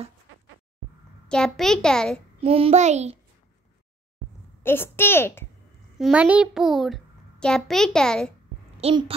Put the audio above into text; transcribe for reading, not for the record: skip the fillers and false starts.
Capital Mumbai. State Manipur. Capital Imphal.